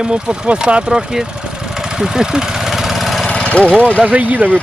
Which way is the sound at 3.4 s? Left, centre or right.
Centre.